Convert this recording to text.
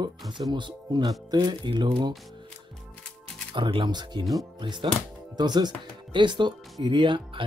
Hacemos una T y luego arreglamos aquí, ¿no? Ahí está. Entonces, esto iría